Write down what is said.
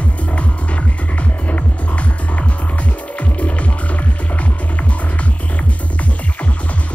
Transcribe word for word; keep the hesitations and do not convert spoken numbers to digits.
(no speech)